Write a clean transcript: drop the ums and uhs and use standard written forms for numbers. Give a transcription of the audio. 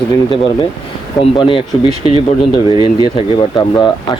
নিতে পারবে। Company 120 KG পর্যন্ত ভেরিয়েন্ট দিয়ে থাকে, বাট আমরা